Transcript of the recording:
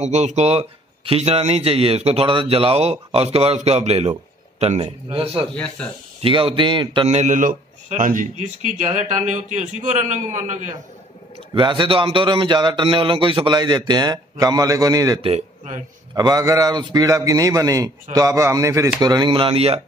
उसको खींचना नहीं चाहिए, उसको थोड़ा सा जलाओ और उसके बाद उसको आप ले लो टन्ने। Yes sir. Yes sir. ठीक है, उतनी टन्ने ले लो। हाँ जी। जिसकी ज्यादा टर्ने होती है उसी को रनिंग माना गया। वैसे तो आमतौर पर हम ज़्यादा टन्ने वालों को ही सप्लाई देते हैं, कम वाले को नहीं देते। अब अगर आप स्पीड आपकी नहीं बनी तो आप हमने फिर इसको रनिंग बना लिया।